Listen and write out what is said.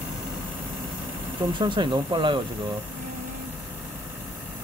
좀 천천히, 너무 빨라요, 지금.